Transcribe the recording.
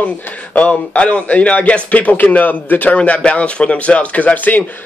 I don't, you know, I guess people can determine that balance for themselves, because I've seen